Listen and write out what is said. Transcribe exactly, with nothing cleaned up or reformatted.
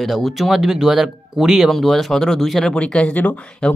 উচ্চ মাধ্যমিক দু হাজার কুড়ি এবং দু হাজার সতেরো দুই সালের পরীক্ষা এসেছিলো এবং।